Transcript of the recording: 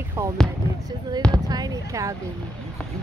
Home like this, just a little tiny cabin.